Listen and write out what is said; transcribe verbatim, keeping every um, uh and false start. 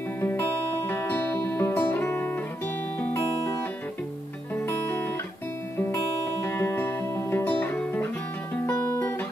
(no speech)